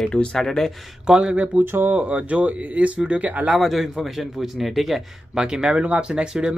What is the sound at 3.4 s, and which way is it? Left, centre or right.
Speech, centre.